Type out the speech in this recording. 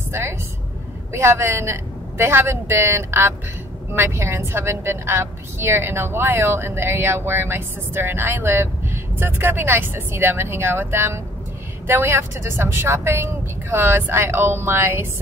Sisters. They haven't been up, my parents haven't been up here in a while in the area where my sister and I live, so it's gonna be nice to see them and hang out with them. Then we have to do some shopping because I owe my